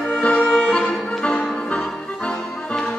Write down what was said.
(no speech)